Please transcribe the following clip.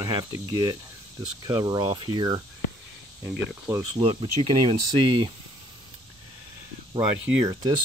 I have to get this cover off here and get a close look, but you can even see right here, this